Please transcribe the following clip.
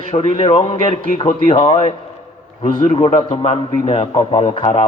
শরীরের অঙ্গের কি ক্ষতি হয়, হুজুর গোটা তো মানবি না, কপাল খারাপ।